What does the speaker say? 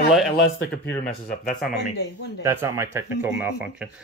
Unless the computer messes up. That's not on me. One day, one day. That's not my technical malfunction.